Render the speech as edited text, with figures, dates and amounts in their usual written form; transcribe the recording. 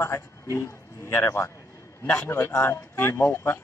في يريفان. نحن الآن في موقع.